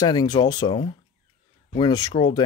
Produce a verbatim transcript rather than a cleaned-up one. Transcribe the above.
Settings also. We're gonna scroll down.